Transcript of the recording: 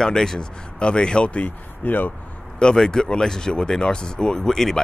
Foundations of a healthy, you know, of a good relationship with a narcissist, with anybody.